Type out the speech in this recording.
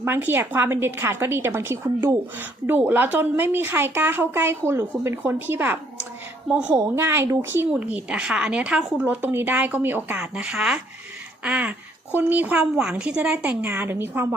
บางทีความเป็นเด็ดขาดก็ดีแต่บางทีคุณดุดุแล้วจนไม่มีใครกล้าเข้าใกล้คุณหรือคุณเป็นคนที่แบบ โมโหง่ายดูขี้หงุดหงิดนะคะ อันนี้ถ้าคุณลดตรงนี้ได้ก็มีโอกาสนะคะ คุณมีความหวังที่จะได้แต่งงานหรือมีความหวัง